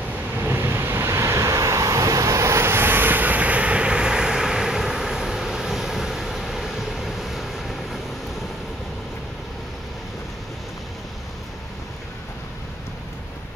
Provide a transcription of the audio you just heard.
(no speech)